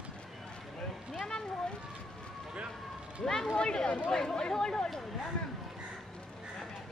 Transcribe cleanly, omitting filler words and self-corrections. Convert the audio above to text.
Neha ma'am hold. Ma'am hold hold hold hold hold hold.